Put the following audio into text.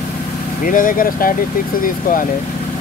వీళ్ళ దగ్గర స్టాటిస్టిక్స్ తీసుకోవాలి.